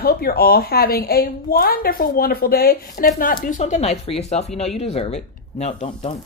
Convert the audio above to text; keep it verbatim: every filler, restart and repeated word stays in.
Hope you're all having a wonderful, wonderful day. And if not, do something nice for yourself. You know you deserve it. No, don't, don't.